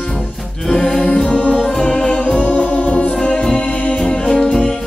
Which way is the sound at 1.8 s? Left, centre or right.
Left.